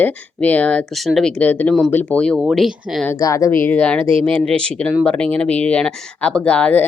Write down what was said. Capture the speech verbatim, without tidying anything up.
കൃഷ്ണന്റെ വിഗ്രഹത്തിന് മുമ്പിൽ പോയി ഓടി ഗാഥ വീഴുകയാണ്. ദൈവമേ എന്നെ രക്ഷിക്കണമെന്നും പറഞ്ഞ് ഇങ്ങനെ വീഴുകയാണ്. അപ്പോൾ ഗാഥ.